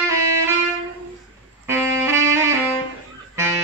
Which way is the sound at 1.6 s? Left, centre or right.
Centre.